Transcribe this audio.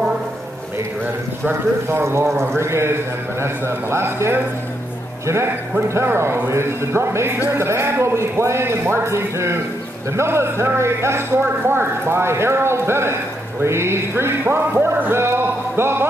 Majorette instructors are Laura Rodriguez and Vanessa Velasquez. Jeanette Quintero is the drum major. The band will be playing and marching to the Military Escort March by Harold Bennett. Please greet from Porterville, the